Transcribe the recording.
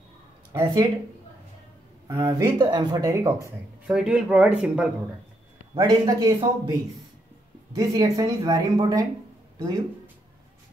Acid with amphoteric oxide. So it will provide simple product. But in the case of base, this reaction is very important to you.